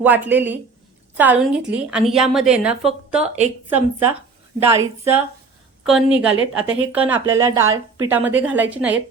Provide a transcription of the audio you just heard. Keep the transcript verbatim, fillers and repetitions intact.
वाटलेली चाळून घेतली आणि यामध्ये ना फक्त एक चमचा डाळीचा कण निघालेत. आता हे कण आपल्याला डाळ पिठामध्ये घालायचे नाहीत.